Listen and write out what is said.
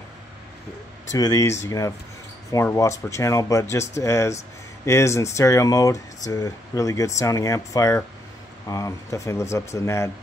Two of these, you can have 400 watts per channel, but just as is in stereo mode, it's a really good sounding amplifier. Definitely lives up to the NAD.